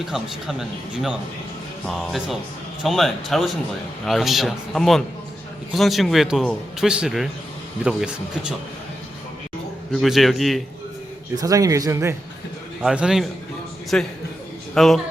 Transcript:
아프리카 음식 하면 유명한 거예요. 아. 그래서 정말 잘 오신 거예요. 아, 역시 강정 왔어요. 한번 코성 친구의 또 choice를 믿어보겠습니다. 그쵸. 그리고 이제 여기 사장님이 계시는데, 아, 사장님, say hello.